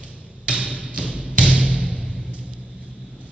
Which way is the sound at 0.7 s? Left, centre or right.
Right.